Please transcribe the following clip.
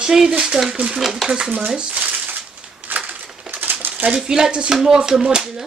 I'll show you this gun completely customized. And if you'd like to see more of the modular,